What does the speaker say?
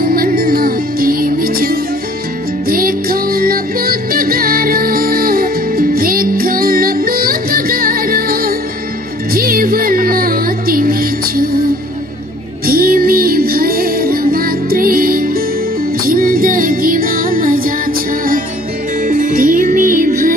मनमा तिमी छेउ, देखाउन पो त गाह्रो, देखाउन पो त गाह्रो, जीवनमा तिमी छेउ, तिमी भएर मात्रै जिन्दगीमा मजा छ, तिमी।